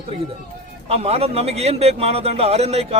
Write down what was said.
ಇದೆ. ಆ ನಮಗೆ ಏನ್ ಬೇಕು ಮಾನದಂಡ RNI.